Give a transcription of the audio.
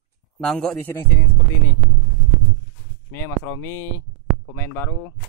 Nanggok di siring-siring seperti ini. Ini Mas Romi, pemain baru.